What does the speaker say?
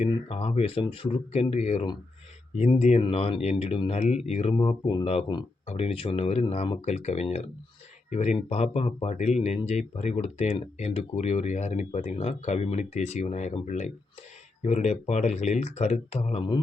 ஆவேசம் சுருக்கென்று ஏறும். இந்தியன் நான் என்றிடும் நல் இருமாப்பு உண்டாகும் அப்படின்னு சொன்னவர் நாமக்கல் கவிஞர். இவரின் பாப்பா பாட்டில் நெஞ்சை பறிகொடுத்தேன் என்று கூறியவர் யாருன்னு பார்த்தீங்கன்னா கவிமணி தேசிக விநாயகம் பிள்ளை. இவருடைய பாடல்களில் கருத்தாளமும்.